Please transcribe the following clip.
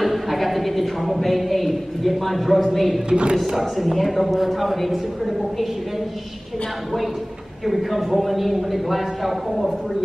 I got to get the trauma bay aid to get my drugs made. Give me the sucks in the hand over etomidate. It's a critical patient, man. She cannot wait. Here he comes rolling in with a glass coma free.